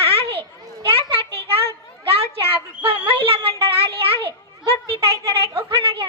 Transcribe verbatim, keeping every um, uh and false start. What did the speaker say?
आहे. त्यासाठी गाव गावच्या ब- महिला मंडळ आले आहे. भक्तीताई, जरा एक उखाणा घ्या.